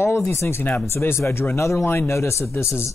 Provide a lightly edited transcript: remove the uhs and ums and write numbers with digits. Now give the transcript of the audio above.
All of these things can happen. So basically, if I drew another line, notice that this is